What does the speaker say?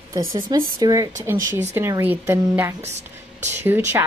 This is Miss Stewart, and she's going to read the next two chapters.